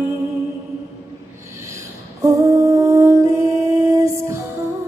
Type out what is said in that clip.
All is calm.